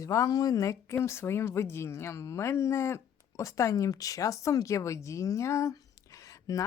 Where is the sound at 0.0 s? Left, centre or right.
Left.